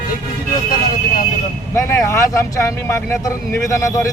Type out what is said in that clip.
किती दिवस करणार आहे तुम्ही आंदोलन? नाही, आज आमच्या आम्ही मागण्या तर निवेदनाद्वारे.